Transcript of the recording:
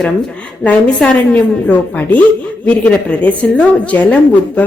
నైమిశారణ్యంలో పడి విరిగిన ప్రదేశంలో జలం